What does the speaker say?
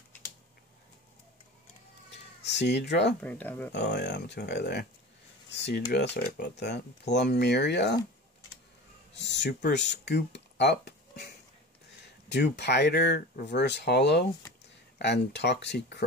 Seadra. Bring it down a bit. Oh yeah, I'm too high there. Seadra, sorry about that. Plumeria. Super Scoop Up. Dewpider Reverse Holo. And Toxicroak.